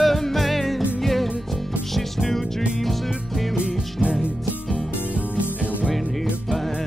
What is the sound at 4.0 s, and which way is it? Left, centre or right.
Music, right.